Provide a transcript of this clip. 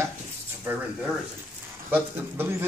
It's very interesting. But believe